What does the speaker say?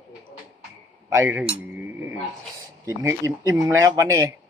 ไปหรือ กิ๋นหื้ออิ่มๆ เลยครับวันนี้